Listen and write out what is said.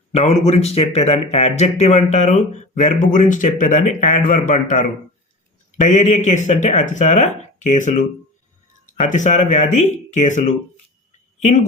Noun గురించి చెప్పేదాన్ని adjective అంటారు. వెర్బ్ గురించి చెప్పేదాన్ని యాడ్వర్బ్ అంటారు. డయేరియా కేసెస్ అంటే అతిసార కేసులు, అతిసార వ్యాధి కేసులు. ఇన్.